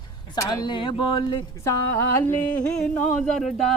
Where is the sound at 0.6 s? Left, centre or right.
Left.